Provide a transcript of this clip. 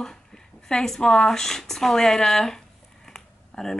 Face wash, exfoliator. I don't